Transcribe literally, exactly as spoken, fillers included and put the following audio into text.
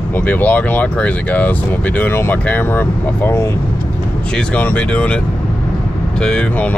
We'll be vlogging like crazy, guys. I'm gonna be doing it on my camera, my phone. She's gonna be doing it too on